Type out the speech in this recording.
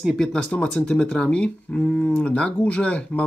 15 cm. Na górze